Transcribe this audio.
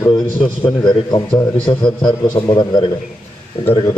हाम्रो रिसोर्स पनि धेरै कम छ, रिसोर्स अनुसारको सम्बोधन गरेको।